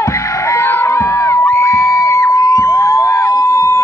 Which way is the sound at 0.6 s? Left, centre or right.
Left.